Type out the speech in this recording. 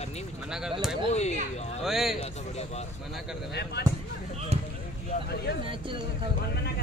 मना कर दे भाई। ओए मना कर दे भाई।